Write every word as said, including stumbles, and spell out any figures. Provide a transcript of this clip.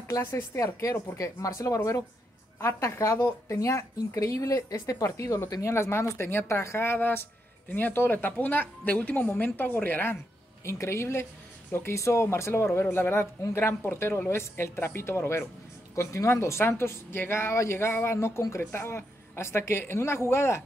Clase este arquero, porque Marcelo Barovero ha atajado, tenía increíble este partido, lo tenía en las manos, tenía tajadas, tenía todo, le tapó una de último momento a Gorriarán. Increíble lo que hizo Marcelo Barovero, la verdad, un gran portero lo es el Trapito Barovero. Continuando, Santos llegaba, llegaba, no concretaba, hasta que en una jugada